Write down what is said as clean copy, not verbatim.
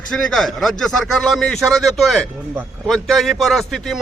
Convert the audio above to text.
लाक्षणिक आहे. राज्य सरकारला मी इशारा देतोय, कोणत्याही परिस्थिती.